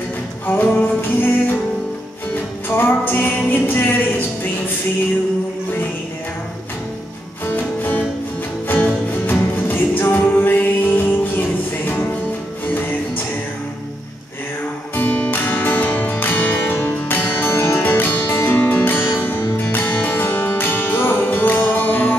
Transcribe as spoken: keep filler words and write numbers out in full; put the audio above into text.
Home again, parked in your daddy's bean field made out. They don't make anything in that town now. Oh, oh.